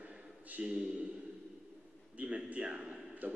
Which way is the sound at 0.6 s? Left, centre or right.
Centre.